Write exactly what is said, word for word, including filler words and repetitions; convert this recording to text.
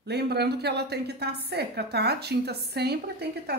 Lembrando que ela tem que estar seca, tá? A tinta sempre tem que estar